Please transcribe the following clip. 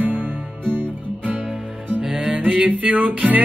And if you care.